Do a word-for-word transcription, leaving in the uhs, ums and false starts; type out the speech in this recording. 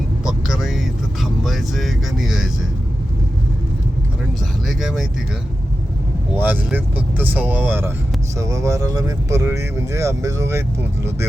पक्का नाही इथं थांबायचंय का निघायचंय, कारण झालंय काय माहिती का, वाजलेत फक्त सव्वा बारा. सव्वा बाराला मी परळी म्हणजे आंबेजोगाईत पोहोचलो. देव.